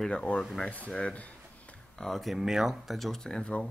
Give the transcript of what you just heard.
.org, and I said, okay, mail.jokes.info.